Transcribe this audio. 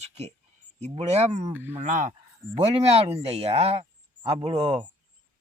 ఇప్పుడేం నా బలిమి ఆడుందయ్యా అప్పుడు.